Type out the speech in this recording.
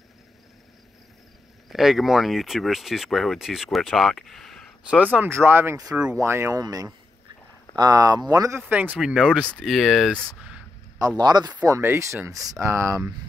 Hey, good morning, YouTubers. T-Square here with T-Square Talk. So as I'm driving through Wyoming, one of the things we noticed is a lot of the formations.